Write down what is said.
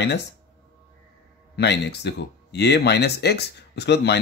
-9x। देखो ये -x, उसके बाद।